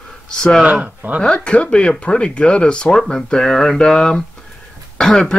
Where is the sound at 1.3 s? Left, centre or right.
Left.